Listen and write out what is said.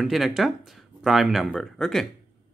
একটা prime number, ওকে।